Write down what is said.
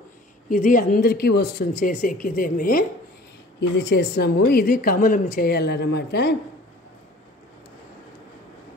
ఇది అందరికీ వస్తుంది చేసేకి. ఇదేమి ఇది చేసినాము. ఇది కమలం చేయాలన్నమాట.